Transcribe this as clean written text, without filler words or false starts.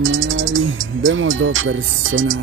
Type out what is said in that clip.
Vemos dos personas.